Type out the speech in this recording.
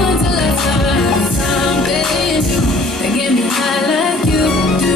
Until I find something new that get me high like you do.